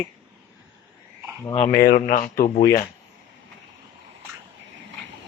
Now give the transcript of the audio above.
Mga meron ng tubo yan.